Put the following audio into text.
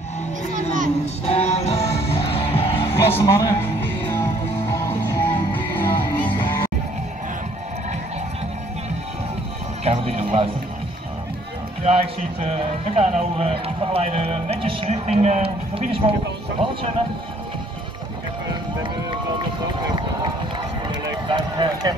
Klasse mannen. Kijk wat hier luisteren. Ja, ik zie het de kano begeleider netjes richting de finishboog van het zwemmen.